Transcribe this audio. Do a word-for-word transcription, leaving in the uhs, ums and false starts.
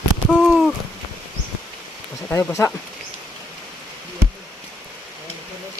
Oh. Basa tayo, basa.